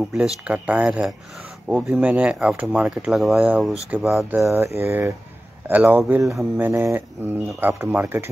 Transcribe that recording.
Tubeless का tyre है वो भी मैंने आफ्टर मार्केट लगवाया। और उसके बाद एलॉय व्हील मैंने आफ्टर मार्केट।